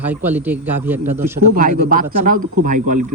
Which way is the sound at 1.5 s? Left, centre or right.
Right.